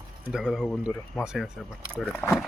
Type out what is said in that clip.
দেখো দেখো বন্ধুরা, মাছ এনেছে আবার ধরে।